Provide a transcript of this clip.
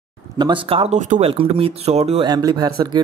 नमस्कार दोस्तों, welcome to Meet's audio amplifier circuit.